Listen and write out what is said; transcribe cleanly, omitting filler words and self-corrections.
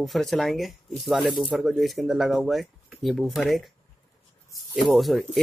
Woofer चलाएंगे, इस वाले बूफर को जो इसके अंदर लगा हुआ है, ये बूफर एक वो सॉरी।